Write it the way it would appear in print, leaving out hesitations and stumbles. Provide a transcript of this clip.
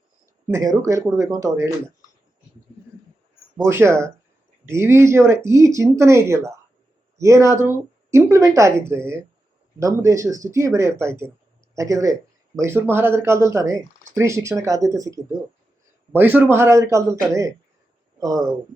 ನೆಹರು ಕೈಲಿ ಕೊಡಬೇಕು ಅಂತ ಅವ್ರು ಹೇಳಿಲ್ಲ. ಬಹುಶಃ DVGಯವರ ಈ ಚಿಂತನೆ ಇದೆಯಲ್ಲ, ಏನಾದರೂ ಇಂಪ್ಲಿಮೆಂಟ್ ಆಗಿದ್ದರೆ ನಮ್ಮ ದೇಶದ ಸ್ಥಿತಿಯೇ ಬೇರೆ ಇರ್ತಾ ಇತ್ತೇನೋ. ಯಾಕೆಂದರೆ ಮೈಸೂರು ಮಹಾರಾಜರ ಕಾಲದಲ್ಲಿ ತಾನೇ ಸ್ತ್ರೀ ಶಿಕ್ಷಣಕ್ಕೆ ಆದ್ಯತೆ ಸಿಕ್ಕಿದ್ದು, ಮೈಸೂರು ಮಹಾರಾಜರ ಕಾಲದಲ್ಲಿ ತಾನೇ.